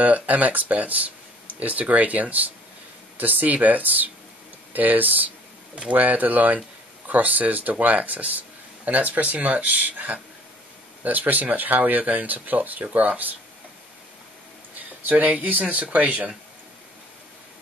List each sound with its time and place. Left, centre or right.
0.0 s speech: right
12.8 s speech: right
15.0 s speech: right